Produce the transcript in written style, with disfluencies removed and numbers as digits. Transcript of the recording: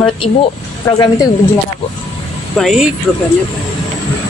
Menurut Ibu, program itu gimana, Bu? Baik, programnya baik.